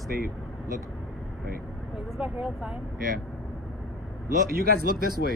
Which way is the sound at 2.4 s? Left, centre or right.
Centre.